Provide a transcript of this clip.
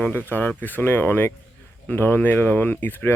আমাদের চারার পিছনে অনেক ধরনের যেমন স্প্রে।